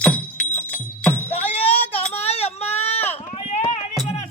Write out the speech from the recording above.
தாயே கமாய் அம்மா. தாயே.